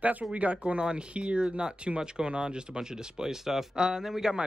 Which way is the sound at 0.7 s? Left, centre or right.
Right.